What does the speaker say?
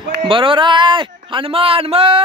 बरोबर आहे. हनुमान.